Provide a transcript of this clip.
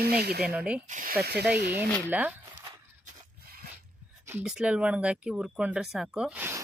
ಕ್ಲೀನಾಗಿದೆ ನೋಡಿ, ಕಚ್ಚಡ ಏನಿಲ್ಲ. ಬಿಸಿಲಲ್ಲಿ ಒಣಗಾಕಿ ಹುರ್ಕೊಂಡ್ರೆ ಸಾಕು.